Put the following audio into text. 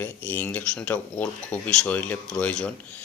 এই ইঞ্জেকশনটা ওর খুবই শরীরে প্রয়োজন।